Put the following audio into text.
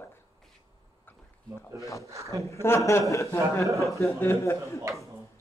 No.